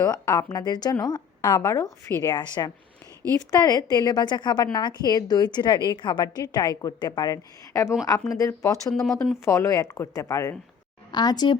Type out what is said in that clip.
আপনাদের জন্য আবারও ফিরে আসা। ইফতারে তেলে ভাজা খাবার না খেয়ে দই চিড়ার এই খাবারটি ট্রাই করতে পারেন এবং আপনাদের পছন্দ মতন ফলও অ্যাড করতে পারেন। আজ।